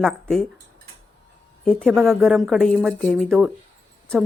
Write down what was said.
लागते. येथे बघा, गरम कढईमध्ये मी 2